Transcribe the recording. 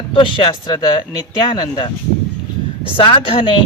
ತತ್ವಶಾಸ್ತ್ರದ ನಿತ್ಯಾನಂದ. ಸಾಧನೆ.